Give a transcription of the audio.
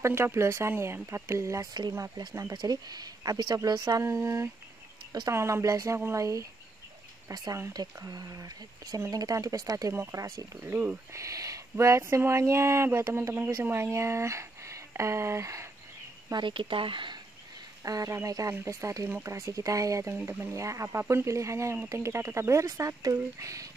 Pencoblosan ya, 14, 15, 16. Jadi habis coblosan terus tanggal 16 nya aku mulai pasang dekor. Yang penting kita nanti pesta demokrasi dulu. Buat semuanya, buat teman-temanku semuanya, mari kita ramaikan pesta demokrasi kita ya teman-teman ya. Apapun pilihannya, yang penting kita tetap bersatu.